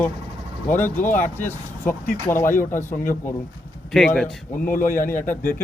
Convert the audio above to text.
ঘরে যো আছে শক্তি করবাই ওটার সঙ্গে করুন। ঠিক আছে। অন্য লোক জানি এটা দেখে।